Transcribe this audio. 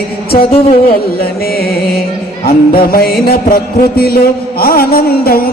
చదువు వల్లనే అందమైన ప్రకృతిలో ఆనందం.